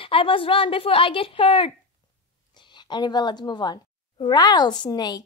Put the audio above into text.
I must run before I get hurt. Anyway, let's move on. Rattlesnake.